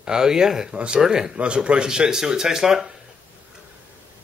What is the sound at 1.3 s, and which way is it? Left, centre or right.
Speech, right.